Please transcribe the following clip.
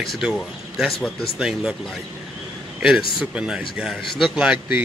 Next door. That's what this thing looked like. It is super nice, guys. Look like the